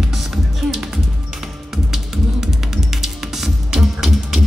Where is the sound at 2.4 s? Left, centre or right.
Centre.